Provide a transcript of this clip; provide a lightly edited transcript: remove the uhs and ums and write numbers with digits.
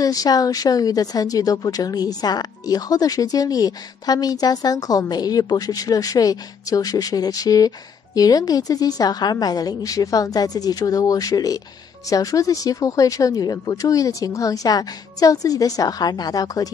上剩余的餐具都不整理一下。以后的时间里，他们一家三口每日不是吃了睡，就是睡了吃。女人给自己小孩买的零食放在自己住的卧室里，小叔子媳妇会趁女人不注意的情况下，叫自己的小孩拿到客厅。